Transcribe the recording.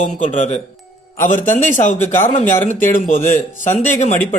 கோபம் கொள்றாரு. அவர் தந்தை சாவுக்கு காரணம் யாருன்னு தேடும் போது சந்தேகம் அடிப்படை.